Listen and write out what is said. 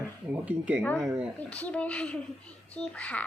โอ้กินเก่งมากเลยอะ จะคีบไม่ได้คีบขา